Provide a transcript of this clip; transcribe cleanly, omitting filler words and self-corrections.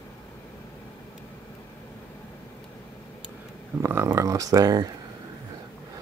Come on, we're almost there.